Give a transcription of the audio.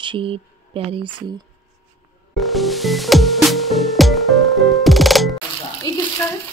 Sheet प्यारी सी। ये किसका है?